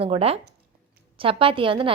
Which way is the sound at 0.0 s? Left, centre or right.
Right.